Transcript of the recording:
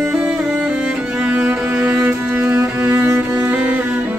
(no speech)